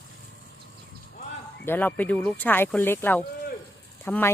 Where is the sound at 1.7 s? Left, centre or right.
Centre.